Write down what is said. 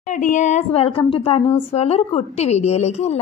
Dears, welcome to Thanu's World. ഒരു കുട്ടി വീഡിയോയിലേക്ക്.